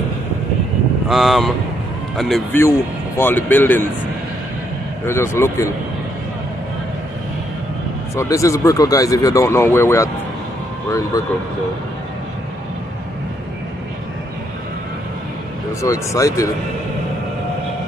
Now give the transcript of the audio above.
And the view of all the buildings. They're just looking. So this is Brickell, guys, if you don't know where we're at. We're in Brickell, so they're so excited.